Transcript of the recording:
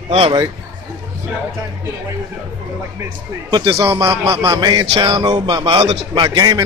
All right. Put this on my main channel, my gaming.